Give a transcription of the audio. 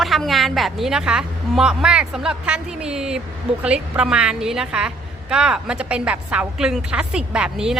ทำงานแบบนี้นะคะ เหมาะมากสำหรับท่านที่มีบุคลิกประมาณนี้นะคะ ก็มันจะเป็นแบบเสากลึงคลาสสิกแบบนี้